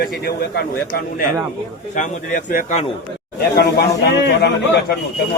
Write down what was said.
80, 90, 91, 91 ને સામુદ્રી 191, 91, 92, 93, 94, 50, 96, 96.